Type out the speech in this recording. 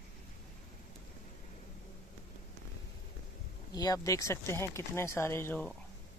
ये आप देख सकते हैं कितने सारे जो।